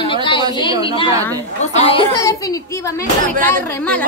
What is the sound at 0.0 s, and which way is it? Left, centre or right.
Chatter, centre.